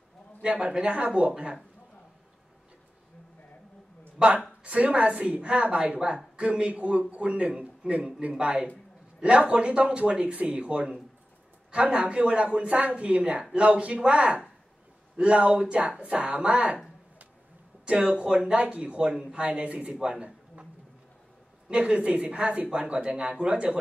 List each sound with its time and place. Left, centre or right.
0.5 s a woman's voice: right
4.2 s a woman's voice: right
17.8 s a woman's voice: centre
21.6 s a woman's voice: right